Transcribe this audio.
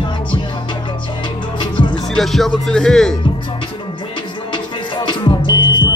You see that shovel to the head.